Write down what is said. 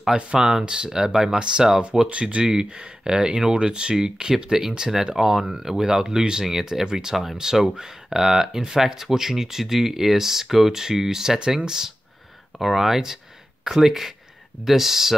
I found by myself what to do in order to keep the internet on without losing it every time. So in fact, what you need to do is go to settings, all right, click this